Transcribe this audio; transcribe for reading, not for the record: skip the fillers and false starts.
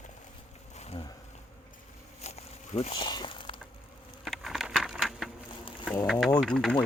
그렇지. 이거 뭐.